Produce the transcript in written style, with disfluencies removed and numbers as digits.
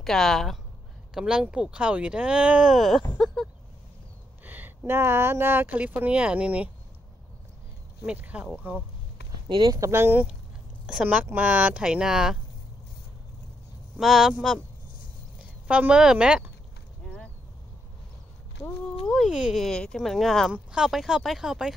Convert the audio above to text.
กากำลังปลูกข้าวอยู่เด้อ นาคาลิฟอร์เนียนี่ นี่ เม็ดข้าวเฮา นี่เด้ กำลังสมัครมาไถนา มา ฟาร์มเมอร์แม่ โอ้ย จะมันงาม เข้าไป เข้าไป เข้าไป